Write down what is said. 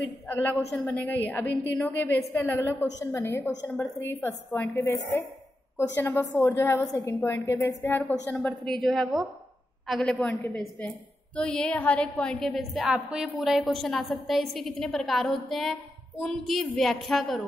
अगला क्वेश्चन बनेगा ये। अब इन तीनों के बेस पे अलग अलग क्वेश्चन बनेंगे। Question number 3 first point के बेस पे, क्वेश्चन नंबर 4 जो है वो सेकंड पॉइंट के बेस पे है और क्वेश्चन नंबर 3 जो है वो अगले पॉइंट के बेस पे है। तो ये हर एक पॉइंट के बेस पे आपको ये पूरा ये क्वेश्चन आ सकता है। इसके कितने प्रकार होते हैं, उनकी व्याख्या करो।